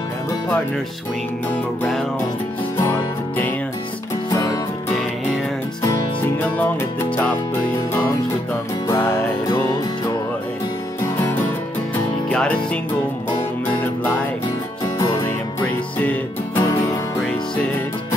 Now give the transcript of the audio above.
Grab a partner, swing them around. Start the dance, start the dance. Sing along at the top of your lungs with unbridled joy. You got a single moment of life, so fully embrace it, fully embrace it.